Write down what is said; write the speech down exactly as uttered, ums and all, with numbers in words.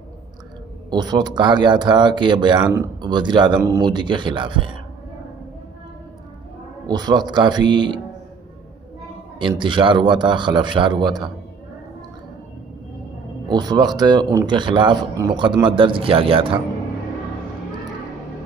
उस वक्त कहा गया था कि यह बयान वज़ीर आज़म मोदी के ख़िलाफ़ है। उस वक्त काफ़ी इंतशार हुआ था, खलफशार हुआ था। उस वक्त उनके ख़िलाफ़ मुकदमा दर्ज किया गया था।